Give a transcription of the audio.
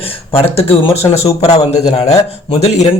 படத்துக்கு விமர்சனம் சூப்பராக வந்ததுனால முதல் 2